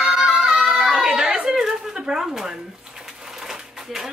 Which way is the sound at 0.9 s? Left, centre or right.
Right.